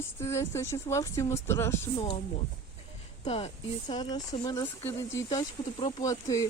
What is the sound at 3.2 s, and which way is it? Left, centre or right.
A woman's voice, left.